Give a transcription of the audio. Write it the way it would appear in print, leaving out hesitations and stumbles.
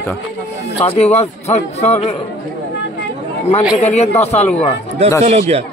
शादी हुआ सर मान के चलिए 10 साल हुआ। 10 साल हो गया।